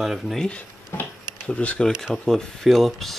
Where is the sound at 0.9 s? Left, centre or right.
Left.